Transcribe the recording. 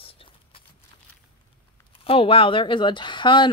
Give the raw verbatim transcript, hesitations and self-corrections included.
Oh wow, there is a ton